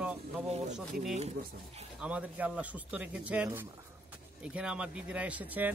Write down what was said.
নববর্ষ দিনে আমাদেরকে আল্লাহ সুস্থ রেখেছেন। এখানে আমার দিদিরা এসেছেন।